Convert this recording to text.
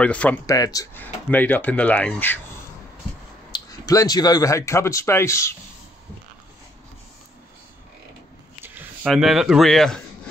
The front bed made up in the lounge. Plenty of overhead cupboard space. And then at the rear,